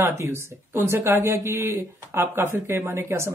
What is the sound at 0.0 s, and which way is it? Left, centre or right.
Speech, right.